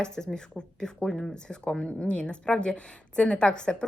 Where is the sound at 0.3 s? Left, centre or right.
Centre.